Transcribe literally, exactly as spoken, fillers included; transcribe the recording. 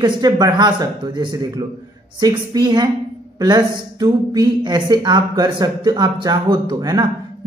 Step बढ़ा सकते हो, जैसे देख लो सिक्स पी है plus two P, ऐसे आप कर सकते हो आप चाहो तो, है ना।